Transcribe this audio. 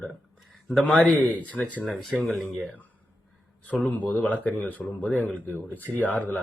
இந்த மாதிரி சின்ன சின்ன விஷயங்கள் நீங்கள் சொல்லும்போது, வழக்கறிஞர்கள் சொல்லும்போது எங்களுக்கு ஒரு சிறிய ஆறுதலாக.